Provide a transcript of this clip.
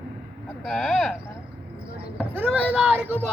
அத்தை, சிறுவயதா இருக்கும்.